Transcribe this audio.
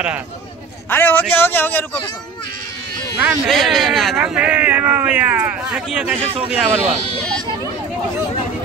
अरे हो गया हो गया हो गया, रुको रुको। भैया देखिए कैसे सो गया बलुआ।